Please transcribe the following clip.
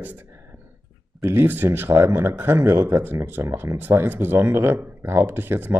Beliefs hinschreiben und dann können wir Rückwärtsinduktion machen. Und zwar insbesondere, behaupte ich jetzt mal,